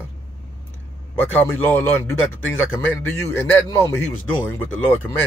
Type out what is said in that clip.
Why call me Lord, Lord, and do not the things I commanded to you? In that moment, he was doing what the Lord commanded.